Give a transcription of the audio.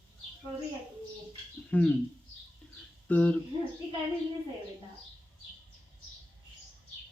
करूया की. तर ती काय बिझनेस आहे बेटा.